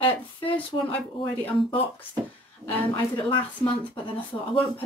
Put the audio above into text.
The first one I've already unboxed. I did it last month, but then I thought I won't put